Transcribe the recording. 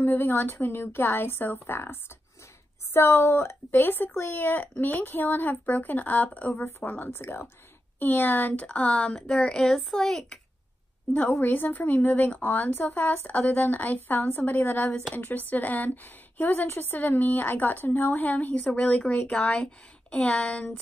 Moving on to a new guy so fast. So basically, me and Caelyn have broken up over 4 months ago. And there is like no reason for me moving on so fast other than I found somebody that I was interested in. He was interested in me. I got to know him. He's a really great guy. And